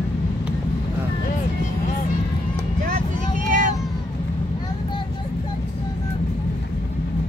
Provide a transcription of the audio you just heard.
Job, Susie Q.